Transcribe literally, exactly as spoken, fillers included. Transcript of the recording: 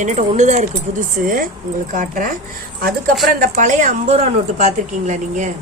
என்கிட்ட ஒன்று தான் இருக்குது புதுசு, உங்களுக்கு காட்டுறேன். அதுக்கப்புறம் இந்த பழைய ஐம்பது ரூபா நோட்டு பார்த்துருக்கீங்களா நீங்கள்?